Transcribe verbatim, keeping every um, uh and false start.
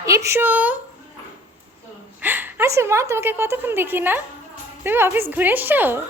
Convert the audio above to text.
ইপসু, আচ্ছা মা, তোমাকে কতক্ষণ দেখি না, তুমি অফিস ঘুরে এসছো?